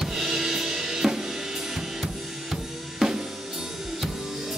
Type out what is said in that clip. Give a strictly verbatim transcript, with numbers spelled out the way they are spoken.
(no speech)